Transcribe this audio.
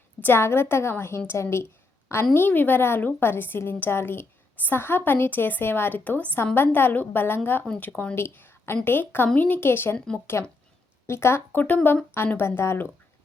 జాగ్రత్తగా వహించండి. అన్ని వివరాలు పరిశీలించాలి. సహా పని చేసేవారితో సంబంధాలు బలంగా ఉంచుకోండి. అంటే కమ్యూనికేషన్ ముఖ్యం. ఇక కుటుంబం అనుబంధాలు.